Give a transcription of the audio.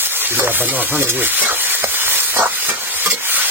กินแบบบ้านนอกเฮานี่ลูก